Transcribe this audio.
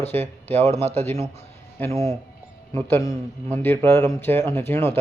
છે તે આવડ માતાજીનું એનું નૂતન મંદિર પ્રારંભ છે અને જીર્ણોદ્ધાર.